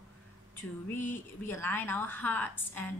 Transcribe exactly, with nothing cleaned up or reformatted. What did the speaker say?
to re- realign our hearts and.